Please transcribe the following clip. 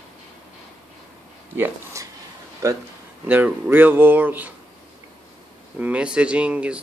Yeah, but in the real world, messaging is